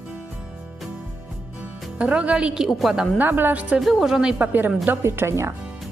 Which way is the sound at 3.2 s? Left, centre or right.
Right.